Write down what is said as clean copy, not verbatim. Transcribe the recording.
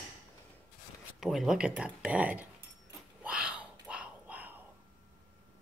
Boy, look at that bed. Wow, wow, wow.